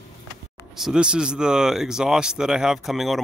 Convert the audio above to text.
So this is the exhaust that I have coming out of